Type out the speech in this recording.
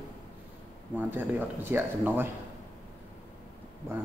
បានចេះដូចអត់ត្រជាក់ចំណុះឯងបាទ។